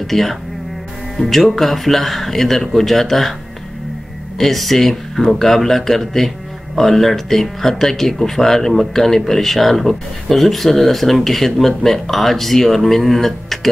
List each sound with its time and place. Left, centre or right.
0.0 s speech: centre
4.4 s speech: centre